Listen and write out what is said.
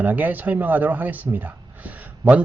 간단하게 설명하도록 하겠습니다.